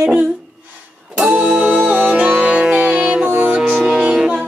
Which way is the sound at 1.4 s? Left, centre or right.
Centre.